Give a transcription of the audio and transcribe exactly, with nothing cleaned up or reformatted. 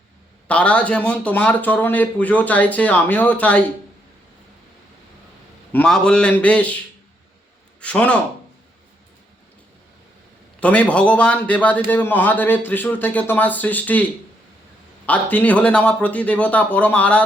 তারা যেমন তোমার চরণে পুজো চাইছে, আমিও চাই। মা বললেন, বেশ, শোনো, তুমি ভগবান দেবাদিদেব মহাদেবের ত্রিশূল থেকে তোমার সৃষ্টি, আর তিনি হলেন আমার প্রতি দেবতা, পরম আরাধ্য।